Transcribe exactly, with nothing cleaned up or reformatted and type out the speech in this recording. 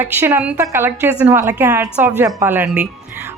Collection అంతా collect చేసిన వాళ్ళకి హ్యాట్స్ ఆఫ్ చెప్పాలండి.